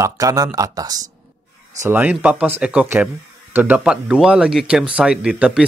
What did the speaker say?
Kanan atas. Selain Papas Eco Camp, terdapat dua lagi campsite di tepi